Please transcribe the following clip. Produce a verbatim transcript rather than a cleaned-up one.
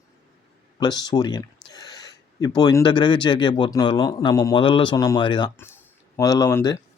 Plus சூரியன். இப்போது இந்த கிரக சேர்க்கையை பொறுத்தவரையிலும் நம்ம முதல்ல சொன்ன மாதிரி தான். முதல்ல வந்து.